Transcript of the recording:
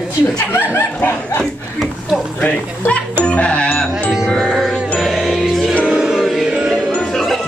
Ready. Happy birthday to you.